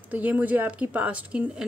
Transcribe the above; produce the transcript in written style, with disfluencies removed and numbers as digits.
तो ये मुझे आपकी पास्ट की